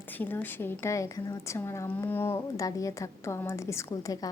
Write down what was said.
ছিল সেইটা। এখানে হচ্ছে আমার আম্মুও দাঁড়িয়ে থাকতো আমাদের স্কুল থেকে।